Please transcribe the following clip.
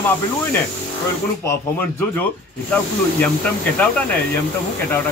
આપેલું હોય ને તો એ લોકોનું પરફોર્મન્સ જોજો. એટલા પેલું યમટમ કહેતા હતા ને, યમટમ શું કહેતા હતા?